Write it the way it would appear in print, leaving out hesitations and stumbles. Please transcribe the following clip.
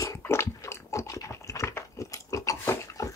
(no speech)